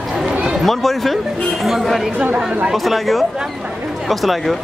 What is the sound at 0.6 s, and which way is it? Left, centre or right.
Speech, centre.